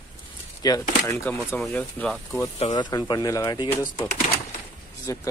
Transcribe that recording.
क्या ठंड का मौसम हो गया, रात को बहुत तगड़ा ठंड पड़ने लगा है, ठीक है दोस्तों। इस चक्कर।